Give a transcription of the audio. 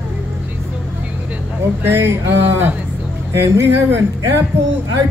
Okay, and we have an Apple.